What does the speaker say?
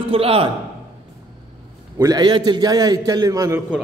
القرآن، والآيات الجاية هيتكلم عن القرآن.